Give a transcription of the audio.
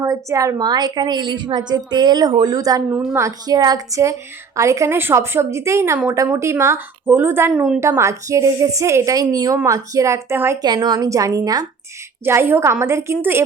হচ্ছে। আর মা এখানে ইলিশ মাছের তেল, হলুদ আর নুন মাখিয়ে রাখছে। আর এখানে সব সবজিতেই না মোটামুটি মা হলুদ আর নুনটা মাখিয়ে রেখেছে, এটাই নিয়ম, মাখিয়ে রাখতে হয় কেন আমি জানি না। যাই হোক, আমাদের কিন্তু।